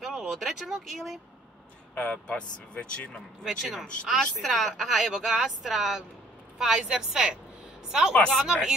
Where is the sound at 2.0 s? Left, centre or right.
Left.